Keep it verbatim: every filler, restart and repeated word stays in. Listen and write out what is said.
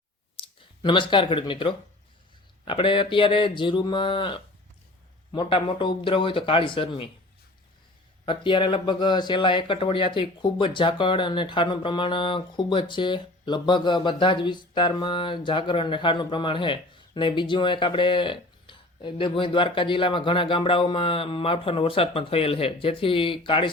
નમસ્કાર ખેડૂત મિત્રો, આપણે અત્યારે જીરુમાં મોટા મોટો ઉપદ્રવ હોય તો કાળી શરમી. અત્યારે લગભગ છેલ્લા એક અઠવાડિયાથી ખૂબ જ ઝાકળ અને ઠારનું પ્રમાણ ખૂબ જ છે. લગભગ બધા જ વિસ્તારમાં ઝાકળ અને ઠારનું પ્રમાણ છે. અને બીજું એક, આપણે દેવભૂમિ દ્વારકા જિલ્લામાં ઘણા ગામડાઓમાં માવઠાનો વરસાદ પણ થયેલ છે, જેથી કાળી.